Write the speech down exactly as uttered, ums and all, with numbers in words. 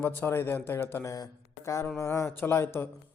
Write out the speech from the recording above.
ಎಂಬತ್ತು ಸಾವಿರ ಇದೆ ಅಂತ ಹೇಳ್ತಾನೆ. ಕಾರು ಚಲೋ ಆಯಿತು.